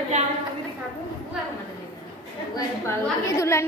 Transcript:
बुआ की दुल्हन।